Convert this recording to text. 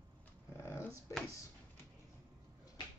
Has base.